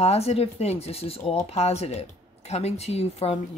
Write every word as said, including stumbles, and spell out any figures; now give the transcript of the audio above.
Positive things. This is all positive. Coming to you from